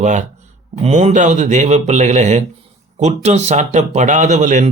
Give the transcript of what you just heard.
மூன்றாவது தேவ பிள்ளைகளே, குற்றம் சாட்டப்படாதவள்.